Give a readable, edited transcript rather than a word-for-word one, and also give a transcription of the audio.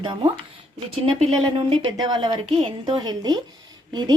ఇది చిన్నపిల్లల నుండి పెద్దవాళ్ళ వరకు ఎంతో హెల్దీ. ఇది.